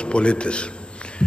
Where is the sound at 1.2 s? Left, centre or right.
Left.